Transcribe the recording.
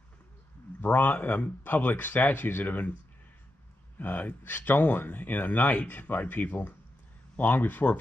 Public statues that have been stolen in a night by people long before.